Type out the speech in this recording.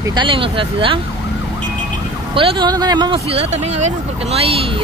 Hospital en nuestra ciudad. Por eso nosotros no llamamos ciudad también a veces, porque no hay,